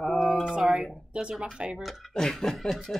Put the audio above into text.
Oh, sorry. Yeah. Those are my favorite.